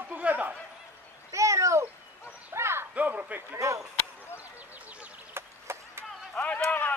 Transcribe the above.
Loptu gledaj! Pero! Dobro, Peki, dobro. Ajde,